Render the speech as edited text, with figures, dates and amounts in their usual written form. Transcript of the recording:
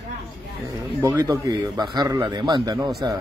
Un poquito que bajar la demanda, ¿no? O sea,